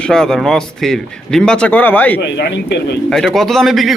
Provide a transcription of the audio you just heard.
সাধারণ অস্থির। ডিম বাচ্চা করা ভাই? ভাই, রানিং পেয়ার ভাই। এটা কত দামে বিক্রি?